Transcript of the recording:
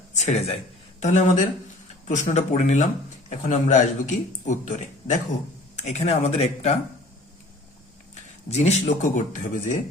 ছেড়ে যায়। তাহলে আমাদের প্রশ্নটা পড়ে নিলাম, এখন আমরা আসবো কি উত্তরে। দেখো, এখানে আমাদের একটা জিনিস লক্ষ্য করতে হবে যে